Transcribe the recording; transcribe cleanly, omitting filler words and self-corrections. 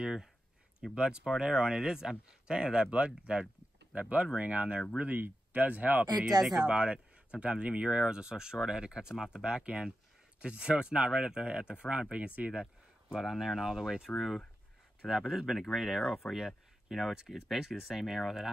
Your Bloodsport arrow, and it is, I'm telling you, that blood ring on there really does help. You think about it. Sometimes even your arrows are so short, I had to cut some off the back end just so it's not right at the front, but you can see that blood on there and all the way through to that. But this has been a great arrow for you. You know, it's basically the same arrow that